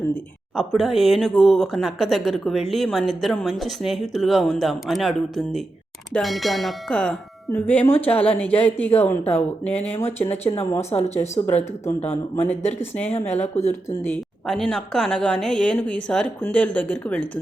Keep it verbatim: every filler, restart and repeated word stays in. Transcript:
అప్పుడు ఆ ఏనుగు ఒక నక్క దగ్గరకు వెళ్ళి మనిద్దరం మంచి స్నేహితులుగా ఉందాం అని అడుగుతుంది. దానికి ఆ నక్క, నువ్వేమో చాలా నిజాయితీగా ఉంటావు, నేనేమో చిన్న చిన్న మోసాలు చేస్తూ బ్రతుకుతుంటాను, మనిద్దరికి స్నేహం ఎలా కుదురుతుంది అని నక్క అనగానే ఏనుగు ఈసారి కుందేలు దగ్గరికి వెళుతుంది.